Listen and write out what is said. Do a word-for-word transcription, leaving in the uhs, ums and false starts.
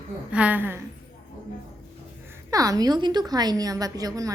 হ্যাঁ হ্যাঁ, না আমিও কিন্তু খাইনি, বাপি যখন।